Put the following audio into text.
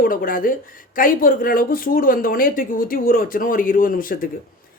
விடக்கூடாது. கை பொறுக்கிற அளவுக்கு சூடு வந்தோடனே தூக்கி ஊற்றி ஊற வச்சிடணும் ஒரு 20 நிமிஷத்துக்கு.